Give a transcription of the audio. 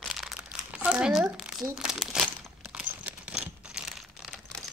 Open. Solo.